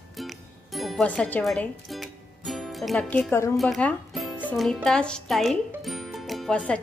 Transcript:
उपवासाचे वडे. तर नक्की करून बघा सुनीता स्टाईल उपवासाचे.